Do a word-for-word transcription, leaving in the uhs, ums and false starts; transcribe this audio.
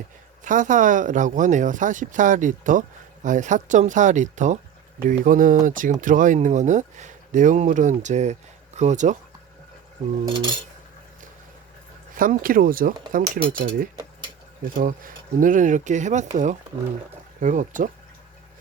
사사라고 하네요. 사십사 리터, 아니 사 점 사 리터. 그리고 이거는 지금 들어가 있는 거는 내용물은 이제 그거죠. 음, 삼 킬로그램죠. 삼 킬로그램짜리. 그래서 오늘은 이렇게 해봤어요. 음, 별거 없죠.